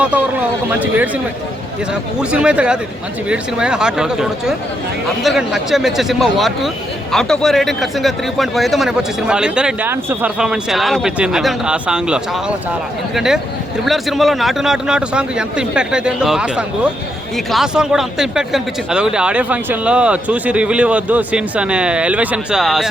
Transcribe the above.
వాతావరణంలో ఒక మంచి వేడి సినిమా. ఇది కూల్ సినిమా అయితే కాదు, ఇది మంచి వేడి సినిమా. హార్ట్ గా చూడొచ్చు. అందరికీ నచ్చే మెచ్చే cinema war 2. Out of 5 rating ఖచ్చితంగా 3.5 అయితే మనకి వచ్చే సినిమా. వాళ్ళిద్దరి డాన్స్ పర్ఫార్మెన్స్ ఎలా అనిపించింది ఆ సాంగ్ లో? చాలా చాలా, ఎందుకంటే ట్రిపుల్ ఆర్ సినిమాలో నాటు నాటు నాటు సాంగ్ ఎంత ఇంపాక్ట్ అయితే ఉందో ఆ సాంగ్, ఈ క్లాస్ సాంగ్ కూడా అంత ఇంపాక్ట్ కనిపించింది. అదొకటి ఆడియో ఫంక్షన్ లో చూసి రివీల్ ఇవ్వద్దు సీన్స్ అనే ఎలివేషన్స్.